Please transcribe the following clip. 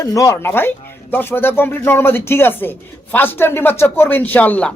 নর না ভাই, 10 পাতা কমপ্লিট নর্মালি ঠিক আছে। ফার্স্ট টাইম ডিম বাচ্চা করবে ইনশাআল্লাহ।